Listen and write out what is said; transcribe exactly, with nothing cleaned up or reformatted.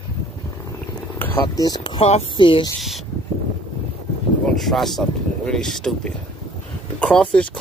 Caught this crawfish. I'm gonna try something really stupid. The crawfish.